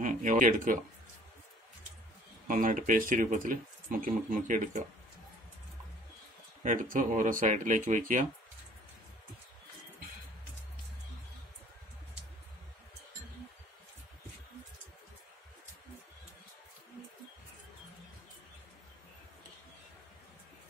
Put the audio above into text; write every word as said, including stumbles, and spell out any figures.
എടുക്കുക. നന്നായിട്ട് പേസ്റ്റ് രൂപത്തിൽ മുക്കി മുക്കി മുക്കി എടുക്കുക. എടുത്ത് ഓരോ സൈഡിലേക്ക് വയ്ക്കുക.